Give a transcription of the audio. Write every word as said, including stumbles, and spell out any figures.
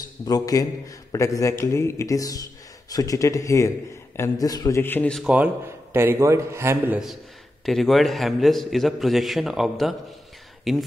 Broken, but exactly it is situated here, and this projection is called pterygoid hamulus. Pterygoid hamulus is a projection of the